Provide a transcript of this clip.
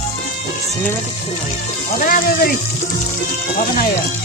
Cinematic. হবে না, হবে না।